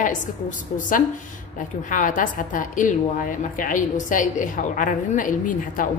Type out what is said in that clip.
Iska kuuskuusan, laakiin waxaa taas xataa il waaye. Marka cayil oo saa'id ah ha u cararina ilmihiin xataa.